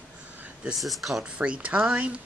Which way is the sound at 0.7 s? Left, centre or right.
Centre.